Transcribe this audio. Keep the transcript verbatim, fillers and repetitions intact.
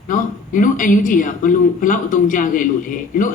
နော်နင်တို့ N U G ကဘလို့ဘလောက်အသုံးကျခဲ့လို့လဲနင်တို့။